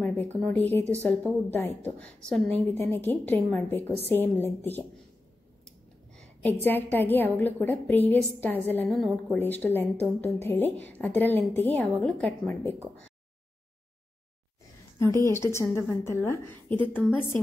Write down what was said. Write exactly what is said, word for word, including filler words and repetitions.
ಮಾಡಬೇಕು. ನೋಡಿ, ಈಗ ಇದು ಸ್ವಲ್ಪ ಉದ್ದ ಆಯಿತು. ಸೊ ನೀವು ಇದನ್ನು ಅಗೇನ್ ಟ್ರಿಮ್ ಮಾಡಬೇಕು ಸೇಮ್ ಲೆಂತಿಗೆ. ಎಕ್ಸಾಕ್ಟಾಗಿ ಯಾವಾಗಲೂ ಕೂಡ ಪ್ರೀವಿಯಸ್ ಟ್ಯಾಸಲನ್ನು ನೋಡ್ಕೊಳ್ಳಿ, ಎಷ್ಟು ಲೆಂತ್ ಉಂಟು ಅಂತ ಹೇಳಿ ಅದರ ಲೆಂತಿಗೆ ಯಾವಾಗಲೂ ಕಟ್ ಮಾಡಬೇಕು. ನೋಡಿ ಎಷ್ಟು ಚೆಂದ ಬಂತಲ್ವ. ಇದು ತುಂಬ.